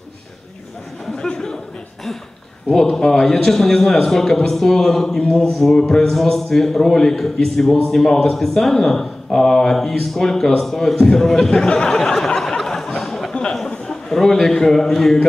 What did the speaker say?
Вот, я честно не знаю, сколько бы стоил ему в производстве ролик, если бы он снимал это специально, и сколько стоит ролик,